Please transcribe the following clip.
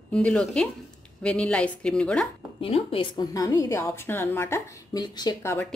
ఇందులోకి vanilla ice క్రీమ్ని కూడా నేను వేసుకుంటున్నాను. ఇది ఆప్షనల్ అనమాట, మిల్క్ షేక్ కాబట్టి.